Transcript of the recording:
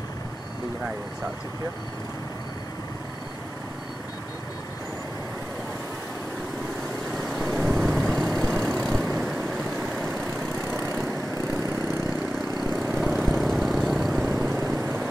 Đi này sợ chết khiếp.